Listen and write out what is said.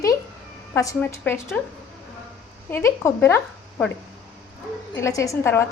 ఇది పచ్చిమిర్చి పేస్ట్, ఇది కొబ్బరి పొడి. ఇలా చేసిన తర్వాత.